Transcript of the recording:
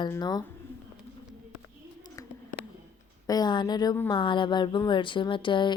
അപ്പോൾ ഞാനൊരു മാല ബൾബും മേടിച്ചു. മറ്റേ.